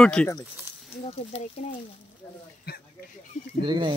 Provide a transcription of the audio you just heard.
ఇంకొక ఇద్దరు ఎక్కినా.